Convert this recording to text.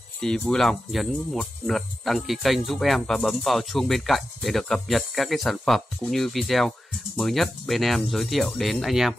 thì vui lòng nhấn một lượt đăng ký kênh giúp em và bấm vào chuông bên cạnh để được cập nhật các cái sản phẩm cũng như video mới nhất bên em giới thiệu đến anh em.